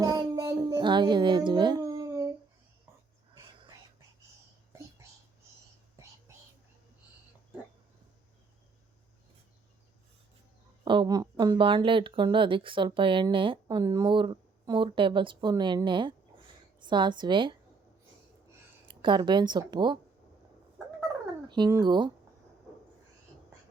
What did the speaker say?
ಆಗಿದೆ ಇದುವೆ. ಒಂದು ಬಾಣಲೆ ಇಟ್ಕೊಂಡು ಅದಕ್ಕೆ ಸ್ವಲ್ಪ ಎಣ್ಣೆ, ಒಂದು ಮೂರು ಟೇಬಲ್ ಸ್ಪೂನ್ ಎಣ್ಣೆ, ಸಾಸಿವೆ, ಕರ್ಬೇವಿನ ಸೊಪ್ಪು, ಹಿಂಗು.